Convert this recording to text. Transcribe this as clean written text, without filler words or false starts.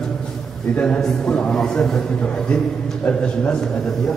إذا هذه كل العناصر التي تحدد الأجناس الأدبية.